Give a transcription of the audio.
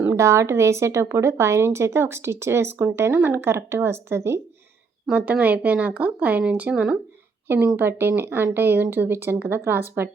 Dot వేసేటప్పుడు పైనుంచి అయితే ఒక స్టిచ్ వేసుకుంటేనే మనకు కరెక్ట్గా వస్తుంది. మొత్తం అయిపోయినాక పైనుంచి మనం హెమ్మింగ్ పట్టీని, అంటే ఇవన్నీ చూపించాను కదా క్రాస్ పట్టి.